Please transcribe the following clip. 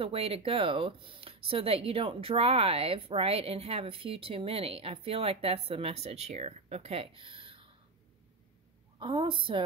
The way to go so that you don't drive, right, and have a few too many. I feel like that's the message here. Okay. Also,